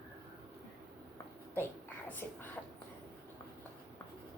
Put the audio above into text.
เตะ50